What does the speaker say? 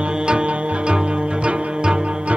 (no speech)